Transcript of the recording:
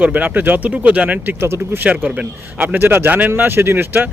করবেন। আপনি যতটুকু জানেন ঠিক ততটুকু শেয়ার করবেন। আপনি যেটা জানেন না সে জিনিসটা।